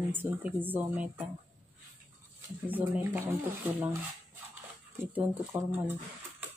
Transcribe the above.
Suntik Zometa. Zometa untuk tulang. Itu untuk hormon.